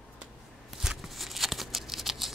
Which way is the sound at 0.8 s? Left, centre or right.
Centre.